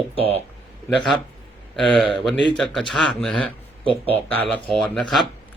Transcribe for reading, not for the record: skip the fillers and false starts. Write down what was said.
กอกนะครับ วันนี้จะกระชากนะฮะกกอกการละครนะครับ